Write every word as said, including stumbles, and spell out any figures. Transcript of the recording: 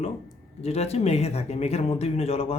যেটা হচ্ছে মেঘে থাকে, মেঘের মধ্যে বিভিন্ন জলকণা।